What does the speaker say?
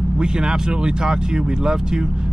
We can absolutely talk to you. We'd love to.